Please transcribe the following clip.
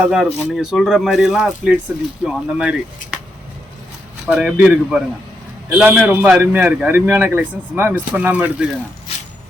தான் இருக்கும். நீங்கள் சொல்கிற மாதிரிலாம் ப்ளீட்ஸ் நிற்கும். அந்த மாதிரி பாருங்க, எப்படி இருக்குது பாருங்க. எல்லாமே ரொம்ப அருமையாக இருக்குது. அருமையான கலெக்ஷன்ஸ்மா, மிஸ் பண்ணாமல் எடுத்துக்கோங்க.